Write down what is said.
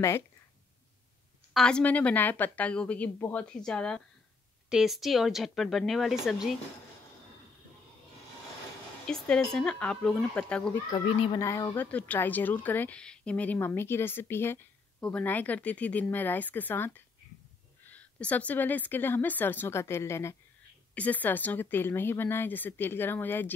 Back. आज मैंने बनाया पत्ता गोभी की बहुत ही ज़्यादा टेस्टी और झटपट बनने वाली सब्जी। इस तरह से ना आप लोगों ने पत्ता गोभी कभी नहीं बनाया होगा तो ट्राई ज़रूर करें। ये मेरी मम्मी की रेसिपी है, वो बनाया करती थी दिन में राइस के साथ। तो सबसे पहले इसके लिए हमें सरसों का तेल लेना है। इसे सरसों के तेल में ही बनाएं, जैसे तेल गर्म हो जाए।